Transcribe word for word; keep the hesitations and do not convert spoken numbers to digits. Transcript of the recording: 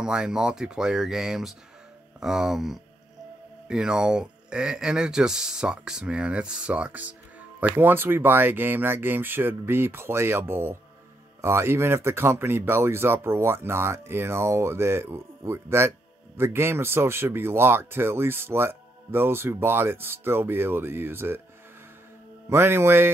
Online multiplayer games. Um, you know, and, and it just sucks, man. It sucks. Like, once we buy a game, that game should be playable. Uh, even if the company bellies up or whatnot, you know, that, that the game itself should be locked to at least let those who bought it still be able to use it. But anyway,